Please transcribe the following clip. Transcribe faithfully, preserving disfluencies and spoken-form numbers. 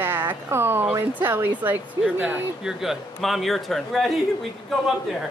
Back. Oh, and Telly's like, excuse You're back. me. You're good. Mom, your turn. Ready? We can go up there.